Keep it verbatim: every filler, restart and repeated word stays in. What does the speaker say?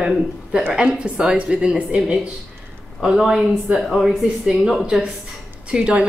Um, that are emphasised within this image are lines that are existing not just two dimensionally.